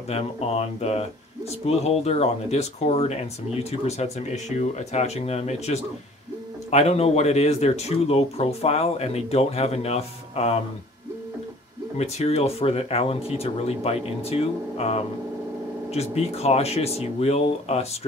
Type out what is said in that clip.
Them on the Spoolholder on the Discord, and some YouTubers had some issue attaching them. It just, I don't know what it is. They're too low profile and they don't have enough material for the Allen key to really bite into. Just be cautious. You will